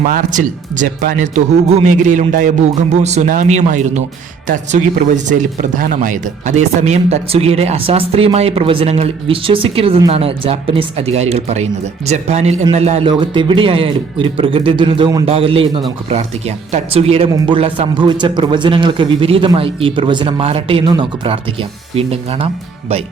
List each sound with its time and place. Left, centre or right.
0.0 s a man's voice: centre